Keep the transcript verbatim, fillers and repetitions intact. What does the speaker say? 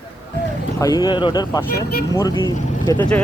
Highway রোডের পাশে মুরগি খেতে চেয়ে।